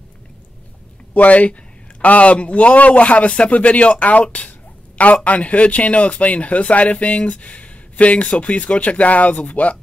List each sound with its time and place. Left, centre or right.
1.1 s a man's voice: left